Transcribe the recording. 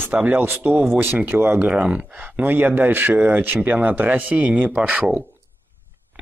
Составлял 108 килограмм. Но я дальше чемпионата России не пошел.